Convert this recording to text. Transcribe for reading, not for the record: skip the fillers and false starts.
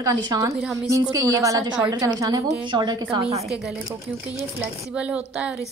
का निशान, तो फिर हम इसको मींस के ये वाला जो शोल्डर का निशान है वो शोल्डर के साथ कमीज़ के गले को, क्योंकि ये फ्लेक्सिबल होता है और।